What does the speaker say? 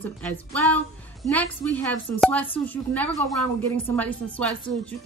As well. Next, we have some sweatsuits. You can never go wrong with getting somebody some sweatsuits. You